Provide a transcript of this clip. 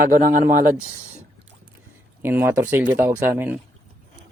Agaw ng ano mga lods. Yung mga torsilyo tawag sa amin.